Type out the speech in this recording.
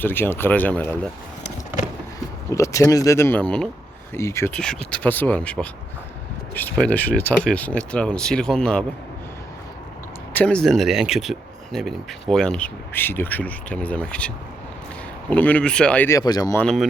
Gösterirken kıracağım herhalde. Bu da temizledim ben bunu. İyi kötü. Şurada tıpası varmış bak. Şu tıpayı da şuraya takıyorsun. Etrafını silikonla abi. Temizlenir ya. En kötü ne bileyim boyanır. Bir şey dökülür temizlemek için. Bunu minibüse ayrı yapacağım. Manın.